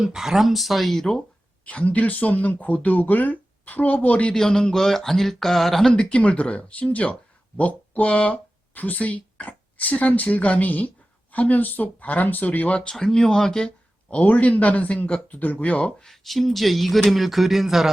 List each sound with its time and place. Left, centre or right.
0.0 s speech: centre
1.6 s speech: left
4.3 s speech: centre
5.9 s speech: centre
12.9 s speech: centre
14.1 s speech: left
16.0 s speech: centre